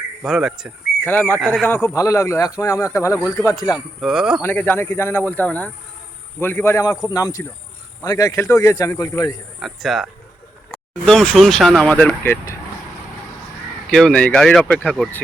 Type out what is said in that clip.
ভালো লাগছে। খেলার মাঠটা দেখে আমার খুব ভালো লাগলো। এক সময় আমি একটা ভালো গোলকিপার ছিলাম। ও। অনেকে জানে কি জানে না বলতে হবে না, গোলকিপারে আমার খুব নাম ছিল। অনেক জায়গায় খেলতেও গিয়েছি আমি গোলকিপার হিসেবে। আচ্ছা, একদম শুনশান আমাদের মার্কেট, কেউ নেই, গাড়ির অপেক্ষা করছি।